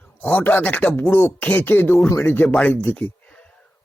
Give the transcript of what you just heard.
হঠাৎ একটা বুড়ো খেচে দৌড় মেরেছে বাড়ির দিকে।